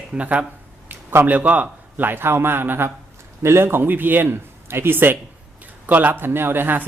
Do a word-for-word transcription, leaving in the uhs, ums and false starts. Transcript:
นะครับ ความเร็วก็หลายเท่ามากนะครับ ในเรื่องของ VPN IPsec ก็รับ Tunnel ได้